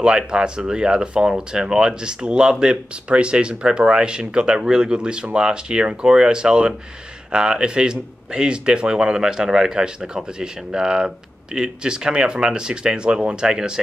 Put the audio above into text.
Late parts of the final term. I just love their pre-season preparation. Got that really good list from last year. And Corey O'Sullivan, if he's definitely one of the most underrated coaches in the competition. Just coming up from under 16s level and taking a